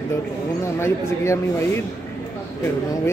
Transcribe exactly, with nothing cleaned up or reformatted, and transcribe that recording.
De otro, nada más yo pensé que ya me iba a ir, pero no voy.